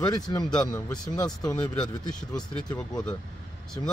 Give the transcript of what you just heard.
Предварительным данным, 18 ноября 2023 года в